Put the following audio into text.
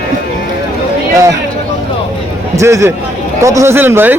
জি জি, কত চাইছিলেন ভাই?